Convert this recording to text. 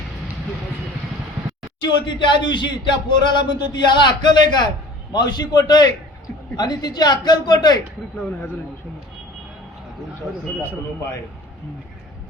होती त्या दिवशी त्या पोराला म्हणतो ती याला अक्कल आहे काय? मावशी कोट आहे आणि तिची अक्कल कोट आहे? कुलूप आहे.